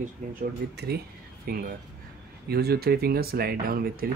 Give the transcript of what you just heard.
Screenshot with three finger. Use your three fingers, slide down with three.